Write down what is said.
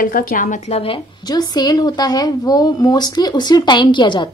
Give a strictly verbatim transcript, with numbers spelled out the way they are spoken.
का क्या मतलब है। जो सेल होता है वो मोस्टली उसी टाइम किया जाता है।